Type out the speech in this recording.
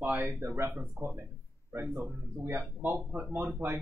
by the reference chord length, right? So we are multiplying.